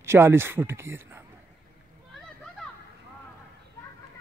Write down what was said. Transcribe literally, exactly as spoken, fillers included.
चालीस फुट की है जनाब।